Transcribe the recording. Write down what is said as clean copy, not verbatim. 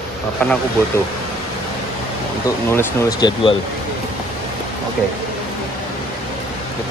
Papan aku butuh untuk nulis-nulis jadwal. Oke.